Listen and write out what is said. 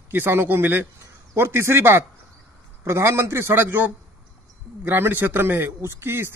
किसानों को मिले। और तीसरी बात, प्रधानमंत्री सड़क जो ग्रामीण क्षेत्र में है उसकी।